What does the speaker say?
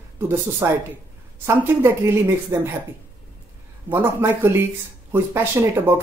to the society, something that really makes them happy. One of my colleagues who is passionate about